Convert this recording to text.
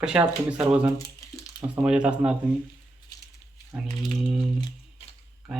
कसे आहात तुम्ही सर्वजण? मस्त मजेत असणार तुम्ही. आणि काय?